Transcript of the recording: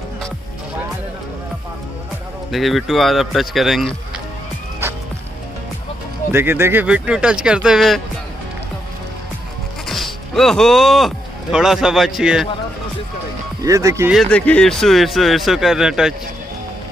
देखिए बिट्टू आज अब टच करेंगे। देखिए देखिए बिट्टू टच करते हुए, ओहो थोड़ा सा बची है। ये देखिए इरसू इरसू इरसू कर रहे हैं टच।